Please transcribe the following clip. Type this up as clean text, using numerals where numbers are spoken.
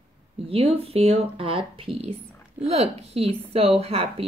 You feel at peace. Look, he's so happy.